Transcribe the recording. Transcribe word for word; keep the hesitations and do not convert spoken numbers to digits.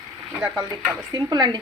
ఇలా కలిదిప్పాలి. సింపుల్ అండి.